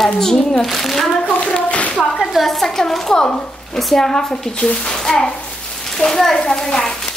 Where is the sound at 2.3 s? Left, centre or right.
Centre.